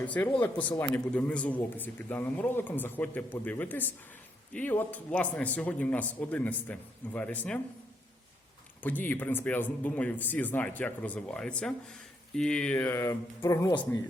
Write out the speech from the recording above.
Цей ролик, посилання буде внизу в описі під даним роликом. Заходьте, подивитись. І от, власне, сьогодні у нас 11 вересня. Події, в принципі, я думаю, всі знають, як розвиваються. І прогноз мій.